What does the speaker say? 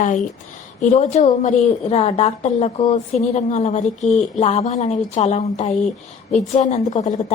ఈరోజు మరి డాక్టర్లకు, సినీ రంగాల వారికి లాభాలు అనేవి చాలా ఉంటాయి. విజయాన్ని అందుకోగలుగుతారు.